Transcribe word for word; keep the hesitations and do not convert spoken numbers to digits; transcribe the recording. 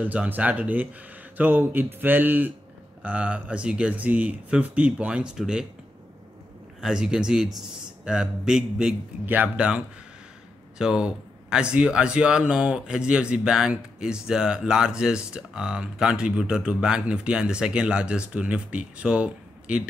On Saturday. So it fell, uh, as you can see, fifty points today. As you can see, it's a big, big gap down. So as you as you all know, H D F C Bank is the largest um, contributor to Bank Nifty and the second largest to Nifty. So it